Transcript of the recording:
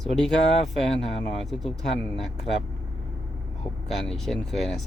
สวัสดีครับแฟนฮานอยทุกๆท่านนะครับ พบกันอีกเช่นเคยนะ